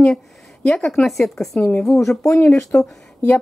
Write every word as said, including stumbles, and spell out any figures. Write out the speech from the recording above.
Я как наседка с ними. Вы уже поняли, что я